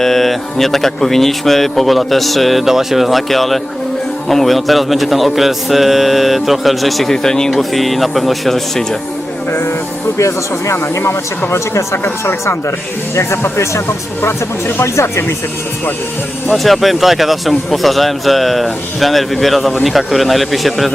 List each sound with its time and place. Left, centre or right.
0.0 s speech: centre
10.2 s speech: left
11.5 s speech: left
13.1 s speech: left
13.8 s speech: left
14.9 s speech: left
16.6 s speech: centre